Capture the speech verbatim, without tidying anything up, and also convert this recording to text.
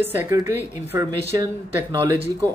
Secretary information technology को।